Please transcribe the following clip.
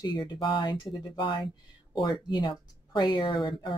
to your divine, to the divine, or, you know, prayer or